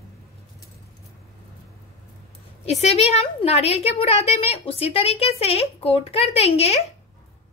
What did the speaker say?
इसे भी हम नारियल के बुरादे में उसी तरीके से कोट कर देंगे।